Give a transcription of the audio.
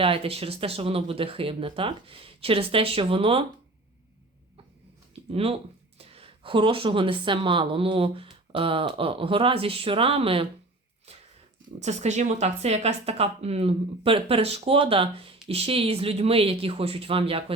Через те, що воно буде хибне, так? Через те, що воно, ну, хорошого несе мало. Ну, гора зі щурами, це, скажімо так, це якась така перешкода, і ще й з людьми, які хочуть вам якось.